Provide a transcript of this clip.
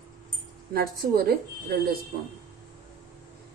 Nuts ஒரு 2 spoon.